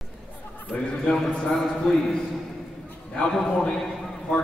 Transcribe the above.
Ladies and gentlemen, silence please. Now performing.